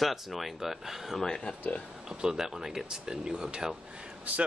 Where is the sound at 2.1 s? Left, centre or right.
Centre.